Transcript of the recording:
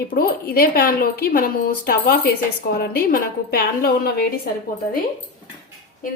ఇప్పుడు ఇదే ప్యాన్లోకి మనము స్టవ్ ఆఫ్ వేసేసుకోవాలండి. మనకు ప్యాన్లో ఉన్న వేడి సరిపోతుంది.